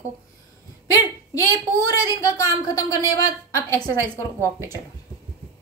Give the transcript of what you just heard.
फिर ये पूरे दिन का काम खत्म करने के बाद आप एक्सरसाइज करो, वॉक पे चलो।